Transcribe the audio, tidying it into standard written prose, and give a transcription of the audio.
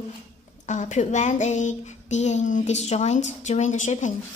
prevent it being disjointed during the shipping.